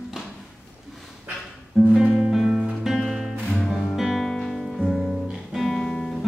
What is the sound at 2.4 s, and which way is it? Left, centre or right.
Music, centre.